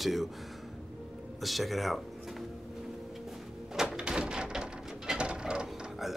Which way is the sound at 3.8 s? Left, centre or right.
Centre.